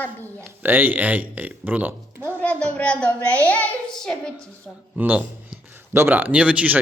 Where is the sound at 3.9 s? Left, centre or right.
Centre.